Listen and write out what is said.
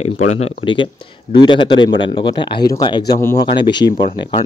Important হয়। গতিকে দুয়োটা ক্ষেত্ৰতে ইম্পৰ্টেণ্ট, লগতে আহি থকা এক্সামসমূহৰ কাৰণে বেছি ইম্পৰ্টেণ্ট হয়, কাৰণ।